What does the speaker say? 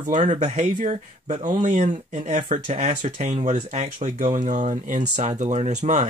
Learner behavior, but only in an effort to ascertain what is actually going on inside the learner's mind.